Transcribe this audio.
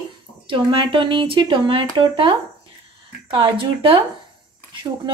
Tomato নিয়েছি, টমেটোটা, কাজুটা, শুকনো।